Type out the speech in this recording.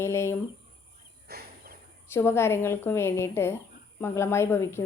യിലെയും ശുഭകാര്യങ്ങൾക്കും വേണ്ടിയിട്ട് മംഗളമായി ഭവിക്കുന്നു.